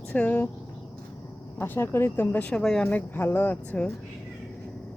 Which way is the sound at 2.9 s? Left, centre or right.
Left.